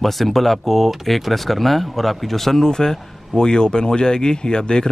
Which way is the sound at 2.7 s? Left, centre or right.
Left.